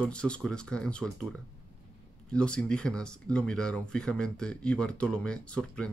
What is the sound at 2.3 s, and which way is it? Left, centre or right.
Speech, centre.